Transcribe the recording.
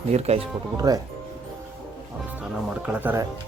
ನೀರು ಕಾಯಿಸ್ಕೊಟ್ಬಿಟ್ರೆ ಅವ್ರು ಸ್ನಾನ ಮಾಡ್ಕೊಳ್ತಾರೆ.